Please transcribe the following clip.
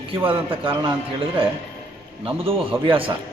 ಮುಖ್ಯವಾದಂಥ ಕಾರಣ ಅಂತ ಹೇಳಿದರೆ ನಮ್ಮದು ಹವ್ಯಾಸ.